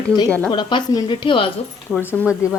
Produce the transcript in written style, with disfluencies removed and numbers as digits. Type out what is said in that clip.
ठेवू त्याला. थोडा 5 मिनिटं ठेवा अजून. थोडंसं मध्ये.